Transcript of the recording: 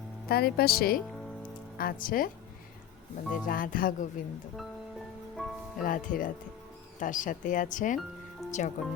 তার পাশে আছে আমাদের রাধা গোবিন্দ, রাধে রাধে। তার সাথে আছেন জগন্নাথ।